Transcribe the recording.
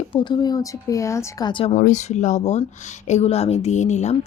প্রথমে হচ্ছে পেঁয়াজ, কাঁচামরিচ, লবণ এগুলো আমি দিয়ে নিলাম।